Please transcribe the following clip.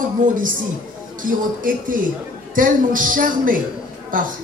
Monde ici qui ont été tellement charmés par.